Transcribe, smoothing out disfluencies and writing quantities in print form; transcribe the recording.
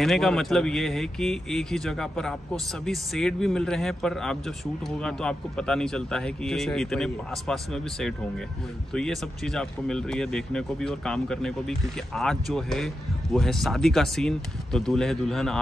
कहने का मतलब ये है कि एक ही जगह पर आपको सभी सेट भी मिल रहे हैं, पर आप जब शूट होगा तो आपको पता नहीं चलता है कि ये इतने पास पास में भी सेट होंगे। तो ये सब चीज़ आपको मिल रही है देखने को भी और काम करने को भी, क्योंकि आज जो है वो है शादी का सीन, तो दूल्हे दुल्हन।